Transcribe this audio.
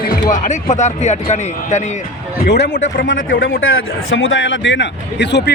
किंवा अनेक पदार्थ या ठिकाणी त्यांनी एवढ्या मोठ्या प्रमाणात एवढ्या मोठ्या समुदायाला देणं ही सोपी.